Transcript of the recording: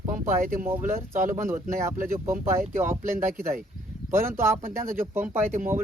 Pump आहे ते मोबाईलवर चालू बंद होत नाही. आपला जो पंप आहे ते ऑफलाईन दाखवत आहे, परंतु आपण त्यांचा जो पंप आहे ते मोबाईल.